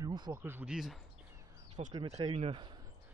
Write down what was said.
Où, faut que je vous dise. Je pense que je mettrai une.